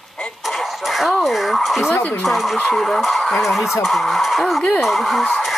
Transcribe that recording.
Oh, he wasn't trying to shoot us. I know, he's helping me. Oh, good. He's